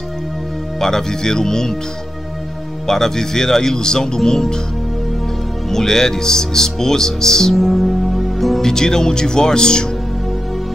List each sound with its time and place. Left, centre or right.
0.7 s speech: centre
2.9 s speech: centre
5.7 s speech: centre
7.5 s music: centre
8.6 s speech: centre